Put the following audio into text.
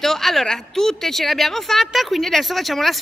Allora, tutte ce l'abbiamo fatta, quindi adesso facciamo la